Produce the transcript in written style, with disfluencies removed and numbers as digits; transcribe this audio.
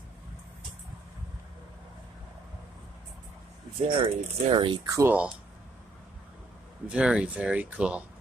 Very, very cool. Very, very cool.